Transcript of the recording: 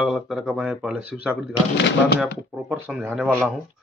अलग तरह का मैं पहले शिव सागर दिखा दूँ, उसके बाद मैं आपको प्रॉपर समझाने वाला हूँ।